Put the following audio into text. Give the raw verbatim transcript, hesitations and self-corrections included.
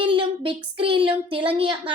Big സ്ക്രീനിലും തിളങ്ങിയ.